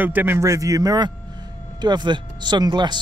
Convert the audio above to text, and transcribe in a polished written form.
Dimming rear view mirror. Do have the sunglass.